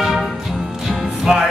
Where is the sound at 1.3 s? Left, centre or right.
Centre.